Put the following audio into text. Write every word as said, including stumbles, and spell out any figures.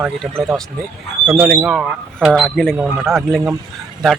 మనకి టెంపుల్ అయితే వస్తుంది. రెండో లింగం ఆ, అగ్నిలింగం అనమాట. అగ్నిలింగం దాటి.